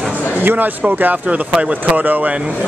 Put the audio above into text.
You and I spoke after the fight with Cotto, and